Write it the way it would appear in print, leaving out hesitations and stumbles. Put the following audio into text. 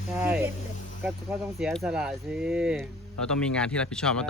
ใช่ ก็ต้องเสียสละสิ เราต้องมีงานที่รับผิดชอบแล้ว